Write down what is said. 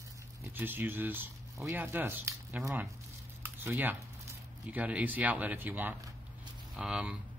It just uses, oh yeah, it does. Never mind. So yeah, you got an AC outlet if you want.